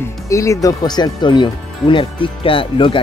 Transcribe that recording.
Él es don José Antonio, un artista local.